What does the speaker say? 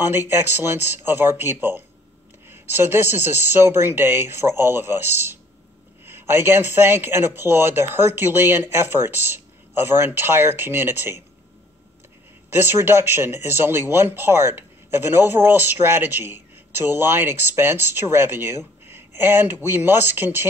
On the excellence of our people. So this is a sobering day for all of us. I again thank and applaud the Herculean efforts of our entire community. This reduction is only one part of an overall strategy to align expense to revenue, and we must continue.